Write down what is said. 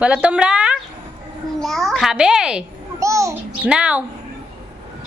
বলো তোমরা খাবে? নাও।